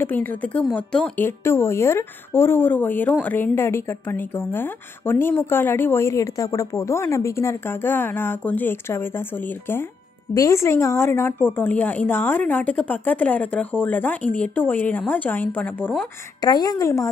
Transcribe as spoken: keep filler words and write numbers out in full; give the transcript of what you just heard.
பின்னுறதுக்கு மொத்தம் எட்டு ஒயர், ஒரு ஒரு ஒயரும் ரெண்டு அடி கட் பண்ணிக்கோங்க. ஒன்றே முக்கால் அடி ஒயர் எடுத்தால் கூட போதும். ஆனால் பிகினருக்காக நான் கொஞ்சம் எக்ஸ்ட்ராவே தான் சொல்லியிருக்கேன். பேஸில் இங்கே ஆறு நாட் போட்டோம் இல்லையா, இந்த ஆறு நாட்டுக்கு பக்கத்தில் இருக்கிற ஹோலில் தான் இந்த எட்டு ஒயரை நம்ம ஜாயின் பண்ண போகிறோம். ட்ரையாங்கிள் மாதிரி.